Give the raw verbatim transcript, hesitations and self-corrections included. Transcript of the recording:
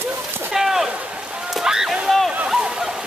Down! Stay low!